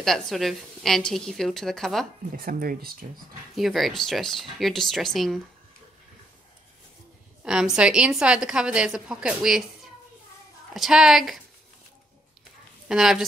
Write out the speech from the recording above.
That sort of antique-y feel to the cover. Yes, I'm very distressed. You're very distressed. You're distressing. So inside the cover there's a pocket with a tag. And then I've just